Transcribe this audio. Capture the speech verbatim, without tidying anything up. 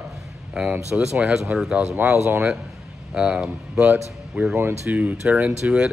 Um, so this only has a hundred thousand miles on it, um, but we're going to tear into it.